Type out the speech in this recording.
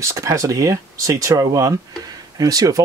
Capacitor here, C201, and you can see what